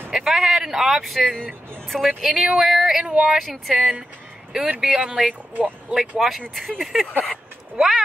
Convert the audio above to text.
If I had an option to live anywhere in Washington, it would be on Lake Washington. Wow!